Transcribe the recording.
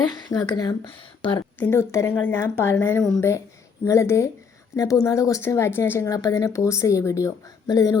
നിങ്ങൾക്ക് ഞാൻ ഇതിന്റെ ഉത്തരങ്ങൾ ഞാൻ പറയുന്നതിന് മുമ്പേ നിങ്ങളിത് ഞാൻ ഇപ്പോൾ ഒന്നാമത്തെ ക്വസ്റ്റ്യൻ വായിച്ചതിന് ശേഷം നിങ്ങളപ്പോൾ തന്നെ പോസ് ചെയ്യുക വീഡിയോ. നിങ്ങളിതിന്.